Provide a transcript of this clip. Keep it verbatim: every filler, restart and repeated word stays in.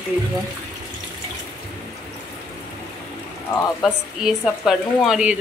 में। आ, बस ये सब कर लूँ। और ये।